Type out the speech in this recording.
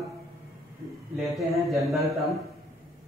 लेते हैं general term.